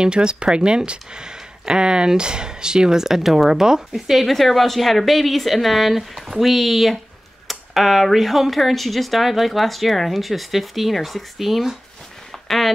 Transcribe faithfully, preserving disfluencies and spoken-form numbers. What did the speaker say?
Came to us pregnant, and she was adorable. We stayed with her while she had her babies, and then we uh, rehomed her, and she just died like last year, and I think she was fifteen or sixteen. And